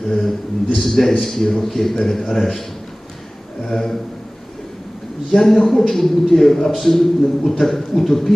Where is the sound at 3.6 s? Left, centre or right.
Centre.